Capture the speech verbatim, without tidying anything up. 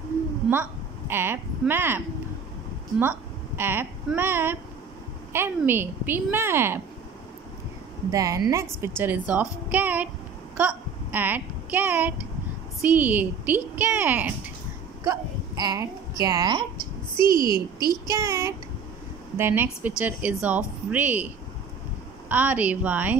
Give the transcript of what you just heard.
M app map. M app map. M A P map. Then next picture is of cat. K at cat. C A T cat. K at cat. C A T cat. The next picture is of ray. R A Y.